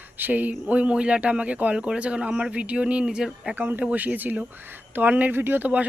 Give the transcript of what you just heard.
সেই ওই মহিলাটা আমাকে কল করেছে, কারণ আমার ভিডিও নিয়ে নিজের অ্যাকাউন্টে বসিয়েছিল, তো অন্যের ভিডিও তো বসা।